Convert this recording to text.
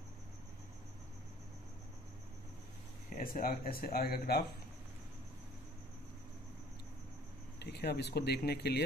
ऐसे ऐसे आएगा ग्राफ, ठीक है। अब इसको देखने के लिए।